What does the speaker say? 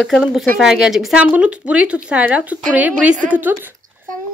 Bakalım bu sefer gelecek mi? Sen bunu tut, burayı tut Serra. Tut burayı. Burayı sıkı tut.